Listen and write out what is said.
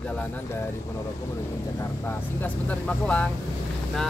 Perjalanan dari Ponorogo menuju Jakarta. Singgah sebentar di Magelang. Nah,